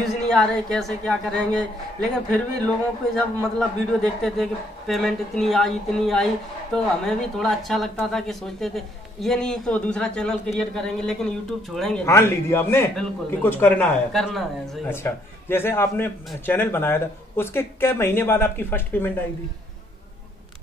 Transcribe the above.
Views नहीं आ रहे, कैसे क्या करेंगे। लेकिन फिर भी लोगों को जब मतलब वीडियो देखते थे कि पेमेंट इतनी आई इतनी आई, तो हमें भी थोड़ा अच्छा लगता था कि सोचते थे ये नहीं तो दूसरा चैनल क्रिएट करेंगे, लेकिन यूट्यूब छोड़ेंगे। ठान ली थी आपने बिल्कुल कि कुछ करना है, करना है, सही। अच्छा, जैसे आपने चैनल बनाया था उसके क्या महीने बाद आपकी फर्स्ट पेमेंट आई थी?